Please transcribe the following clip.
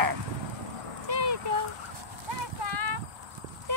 There you go.